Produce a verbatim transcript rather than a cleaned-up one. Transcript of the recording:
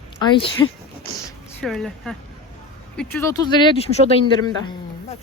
Ay şöyle. Heh. üç yüz otuz liraya düşmüş, o da indirimde. Hmm, bak.